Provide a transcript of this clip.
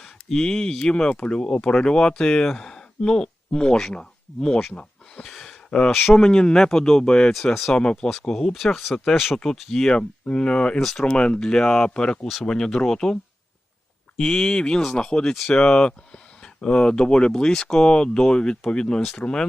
І їми оперувати, ну, можна. Можна. Що мені не подобається саме в пласкогубцях, це те, що тут є інструмент для перекусування дроту, і він знаходиться доволі близько до відповідного інструменту.